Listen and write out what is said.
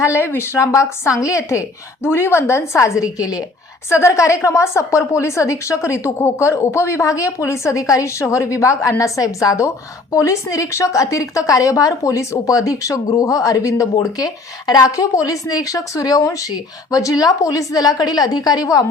विश्रामबाग, सांगली येथे धुलिवंदन साजरी केली आहे. सदर कार्यक्रमास अप्पर पोलीस अधीक्षक रितू खोखर, उपविभागीय पोलीस अधिकारी शहर विभाग अण्णासाहेब जाधव, पोलीस निरीक्षक अतिरिक्त कार्यभार पोलीस उपअधीक्षक गृह अरविंद बोडके, राखीव पोलीस निरीक्षक सूर्यवंशी व जिल्हा पोलीस दलाकडील अधिकारी व.